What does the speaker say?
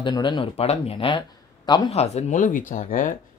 அதனுடன் ஒரு படம் என கமல்ஹாசன் முழுவீச்சாக.